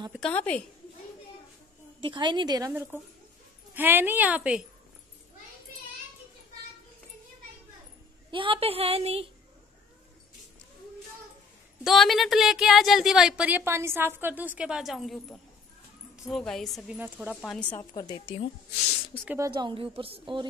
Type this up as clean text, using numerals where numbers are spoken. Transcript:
यहाँ पे कहाँ पे दिखाई नहीं दे रहा मेरे को, है नहीं यहाँ पे, यहाँ पे है नहीं। 2 मिनट लेके आ जल्दी वाइपर, ये पानी साफ कर दूं उसके बाद जाऊंगी ऊपर। तो गाइस अभी मैं थोड़ा पानी साफ कर देती हूँ, उसके बाद जाऊंगी ऊपर। और।